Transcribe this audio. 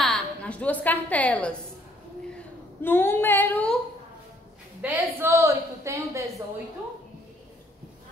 Nas duas cartelas. Número 18. Tem o 18?